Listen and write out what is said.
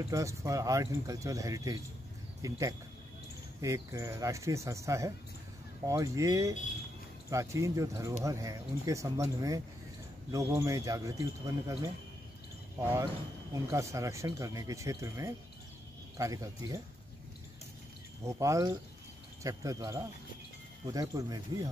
Trust for Art and Cultural Heritage INTACH एक राष्ट्रीय संस्था है और ये प्राचीन जो धरोहर हैं उनके संबंध में लोगों में जागृति उत्पन्न करने और उनका संरक्षण करने के क्षेत्र में कार्य करती है। भोपाल चैप्टर द्वारा उदयपुर में भी।